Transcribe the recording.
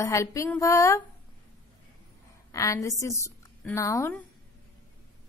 Helping verb and this is noun.